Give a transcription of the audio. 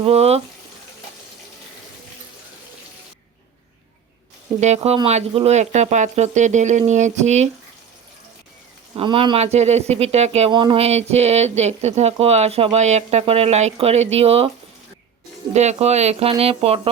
দেখো মাছগুলো একটা পাত্রতে ঢেলে নিয়েছি। আমার মাছের রেসিপিটা কেমন হয়েছে দেখতে থাকো, আর সবাই একটা করে লাইক করে দিও। দেখো এখানে পটল।